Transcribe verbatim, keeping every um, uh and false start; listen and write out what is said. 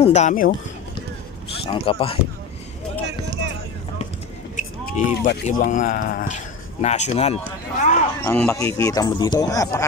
Ang dami oh. Saan ka pa? Iba't ibang uh, national ang makikita mo dito. Napaka